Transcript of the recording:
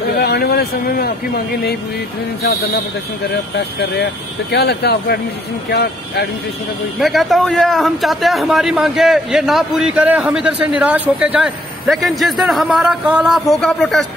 अगर आने वाले समय में आपकी मांगे नहीं पूरी, इतने दिन से आप धरना प्रदर्शन कर रहे हैं, प्रोटेस्ट कर रहे हैं, तो क्या लगता है आपको एडमिनिस्ट्रेशन का कोई? मैं कहता हूँ ये हम चाहते हैं हमारी मांगे ये ना पूरी करें, हम इधर से निराश होके जाएं, लेकिन जिस दिन हमारा कॉल ऑफ होगा प्रोटेस्ट।